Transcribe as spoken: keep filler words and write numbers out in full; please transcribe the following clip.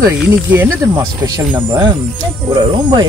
இன்னைக்கு என்ன தெரியுமா ஸ்பெஷல்? நம்ம ஒரு ரொம்ப.